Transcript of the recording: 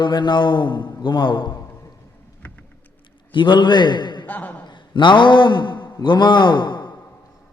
বলবে নাউম, ঘুমাও। কি বলবে? নাউম, ঘুমাও।